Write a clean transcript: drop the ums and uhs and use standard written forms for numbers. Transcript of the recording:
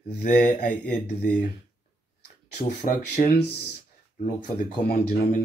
There I add the two fractions, look for the common denominator.